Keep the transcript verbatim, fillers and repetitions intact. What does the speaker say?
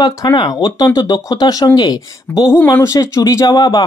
থানা অত্যন্ত দক্ষতার সঙ্গে বহু মানুষের চুরি যাওয়া বা।